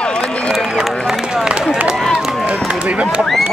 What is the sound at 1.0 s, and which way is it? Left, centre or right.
Run, centre.